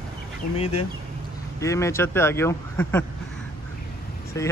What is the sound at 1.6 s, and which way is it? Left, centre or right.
Speech, centre.